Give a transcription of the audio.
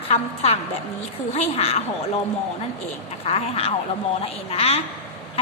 คำสั่งแบบนี้คือให้หาหอรมอนั่นเองนะคะ ให้หาหอรมอนั่นเองนะ